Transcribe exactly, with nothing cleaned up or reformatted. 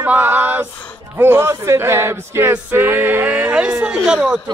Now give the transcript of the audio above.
Você deve esquecer. É isso aí, garoto.